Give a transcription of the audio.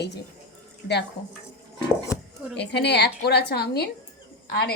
এই যে দেখো, এখানে এক কোড়া চাউমিন আর।